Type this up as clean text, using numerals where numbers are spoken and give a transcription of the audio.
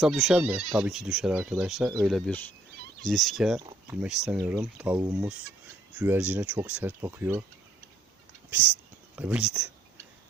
Düşer mi? Tabii ki düşer arkadaşlar. Öyle bir riske girmek istemiyorum. Tavuğumuz güvercine çok sert bakıyor. Pist, kaybol git.